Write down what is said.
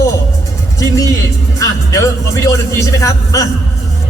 ที่นี่ อ่ะ เดี๋ยวขอวิดีโอหนึ่งทีใช่ไหมครับ มา